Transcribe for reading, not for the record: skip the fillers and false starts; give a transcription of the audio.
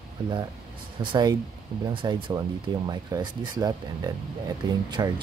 Wala sa side, kabilang side. So, andito yung micro SD slot and then ito yung charge.